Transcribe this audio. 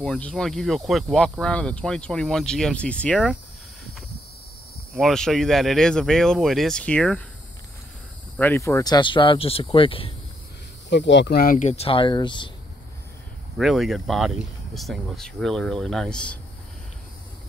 Just want to give you a quick walk around of the 2021 GMC Sierra. Want to show you that it is available. It is here, ready for a test drive. Just a quick walk around, good tires, really good body. This thing looks really, really nice.